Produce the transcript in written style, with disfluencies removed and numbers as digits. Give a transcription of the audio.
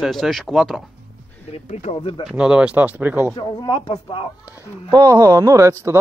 C6 Quattro. Gribi prikolu dzirdēt? Nu, davai stāsti prikolu. Uz mapa stāv. Oho, nu redz, tad.